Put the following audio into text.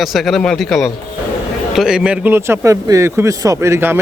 আছে এখানে multi colour. তো এই ম্যাটগুলো হচ্ছে আপনার খুবই সফট, এর গামে।